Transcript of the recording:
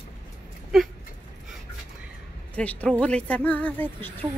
Dve štrudlice male, dve štrudlice.